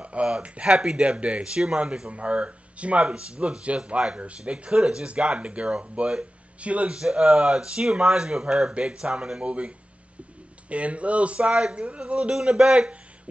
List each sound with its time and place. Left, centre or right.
0.0 s a sound: right
0.4 s speech: right
0.8 s speech: centre
1.1 s speech: right
1.4 s speech: centre
2.0 s speech: right
7.0 s speech: centre
12.4 s speech: centre